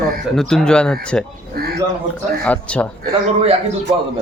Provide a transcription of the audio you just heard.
নতুন জোয়ান হচ্ছে। নতুন জোয়ান হচ্ছে। আচ্ছা। এটা গরু একই দুধ পাওয়া যাবে।